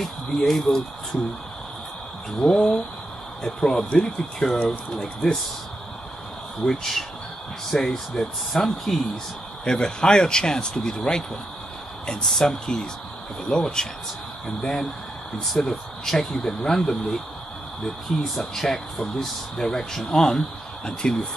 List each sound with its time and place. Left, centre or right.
0.0 s speech: centre
2.4 s speech: centre
6.6 s speech: centre
9.7 s speech: centre
18.4 s speech: centre